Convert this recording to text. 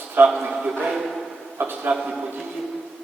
Абстрактних людей, абстрактні події.